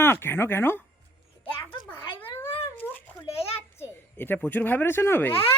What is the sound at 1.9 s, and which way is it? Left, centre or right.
Cat, left.